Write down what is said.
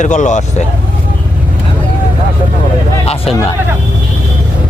করলো আসছে আসে না।